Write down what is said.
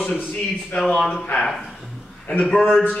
Some seeds fell on the path, and the birds